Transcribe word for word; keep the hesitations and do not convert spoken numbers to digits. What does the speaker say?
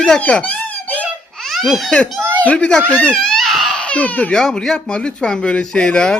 Bir dakika. Dur, dur bir dakika dur. Dur dur Yağmur, yapma lütfen böyle şeyler.